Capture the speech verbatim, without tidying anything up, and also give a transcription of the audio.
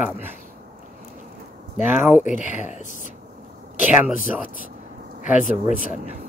Now it has. Camazotz has arisen.